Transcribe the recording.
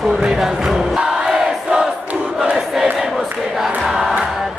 Correr al rojo. A esos putos les tenemos que ganar.